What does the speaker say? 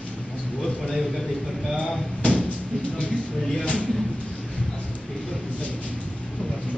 आज बहुत पढ़ाई हो गया पेपर का, इतना पढ़ लिया। पेपर।